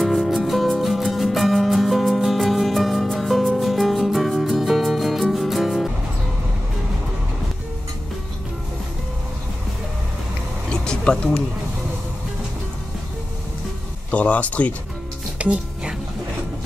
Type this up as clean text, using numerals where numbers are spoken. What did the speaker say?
Les petites patounes. Dans la street. Knie, ja.